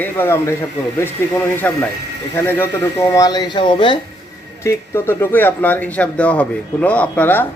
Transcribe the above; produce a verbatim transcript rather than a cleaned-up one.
এইভাবে আমরা হিসাব করবো, বেশি কোনো হিসাব নাই। এখানে যতটুকু মাল হিসাব হবে ঠিক ততটুকুই আপনার হিসাব দেওয়া হবে, কোনো আপনারা।